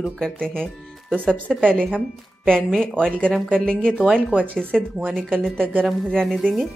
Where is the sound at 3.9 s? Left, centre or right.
Right.